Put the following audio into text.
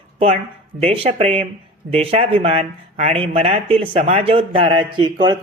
पण देशप्रेम, देशाभिमान आणि मनातील समाजोद्धाराची कळकळ.